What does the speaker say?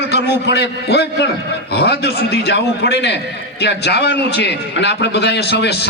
કરવું પડે, કોઈ પણ હદ સુધી જવું પડે ને ત્યાં જવાનું છે. અને આપણે બધાએ સૌએ.